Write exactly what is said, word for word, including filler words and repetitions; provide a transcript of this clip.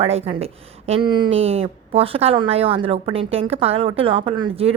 పడేయకండి. ఎన్ని పోషకాలు ఉన్నాయో అందులో. ఇప్పుడు నేను టెంకి పగలగొట్టి లోపల ఉన్న జీడి.